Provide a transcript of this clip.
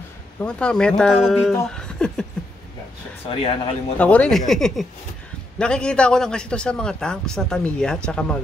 Ano tawag? Metal. Ano tawag dito? Sorry ha, nakalimutan Ako rin eh. Nakikita ko lang kasi ito sa mga tanks na Tamiya at saka mga